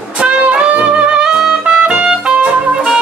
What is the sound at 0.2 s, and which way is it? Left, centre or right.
Music, right.